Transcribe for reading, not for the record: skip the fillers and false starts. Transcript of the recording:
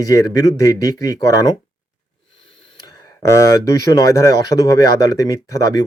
নিজের বিরুদ্ধেই ডিক্রি করানো। 209 ধারায় অসাধুভাবে আদালতে মিথ্যা দাবি।